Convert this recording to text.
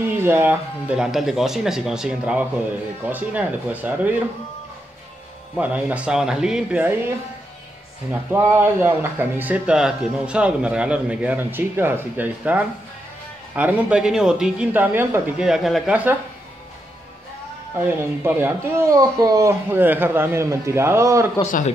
Un delantal de cocina, si consiguen trabajo de cocina, les puede servir. Bueno, hay unas sábanas limpias ahí, unas toallas, unas camisetas que no usaba, que me regalaron, me quedaron chicas, así que ahí están. Armé un pequeño botiquín también para que quede acá en la casa. Ahí vienen un par de anteojos, voy a dejar también un ventilador, cosas de